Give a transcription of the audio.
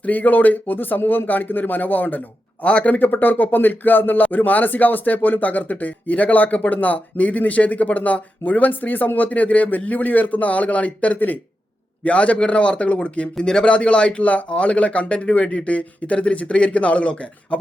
സ്ത്രീകളോട് പൊതുസമൂഹം കാണിക്കുന്ന ഒരു മനോഭാവം ഉണ്ടല്ലോ, ആ ആക്രമിക്കപ്പെട്ടവർക്കൊപ്പം നിൽക്കുക എന്നുള്ള ഒരു മാനസികാവസ്ഥയെ പോലും തകർത്തിട്ട് ഇരകളാക്കപ്പെടുന്ന, നീതി നിഷേധിക്കപ്പെടുന്ന മുഴുവൻ സ്ത്രീ സമൂഹത്തിനെതിരെ വെല്ലുവിളി ഉയർത്തുന്ന ആളുകളാണ് ഇത്തരത്തിൽ വ്യാജ പീഡന വാർത്തകൾ കൊടുക്കുകയും നിരപരാധികളായിട്ടുള്ള ആളുകളെ കണ്ടന്റിന് വേണ്ടിയിട്ട് ഇത്തരത്തിൽ ചിത്രീകരിക്കുന്ന ആളുകളൊക്കെ.